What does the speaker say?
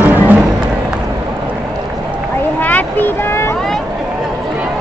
Are you happy, Dad?